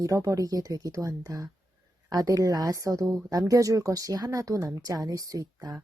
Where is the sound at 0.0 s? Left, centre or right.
Right.